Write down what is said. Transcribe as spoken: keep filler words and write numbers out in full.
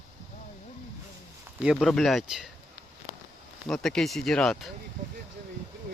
І обробляти. Ну, такий сидерат.